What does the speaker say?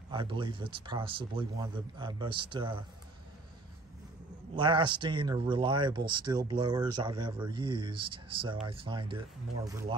I believe it's possibly one of the most lasting or reliable Stihl blowers I've ever used, so I find it more reliable.